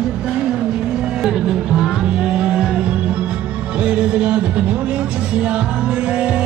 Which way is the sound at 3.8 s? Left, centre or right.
Centre.